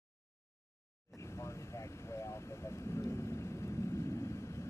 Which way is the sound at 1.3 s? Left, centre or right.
Left.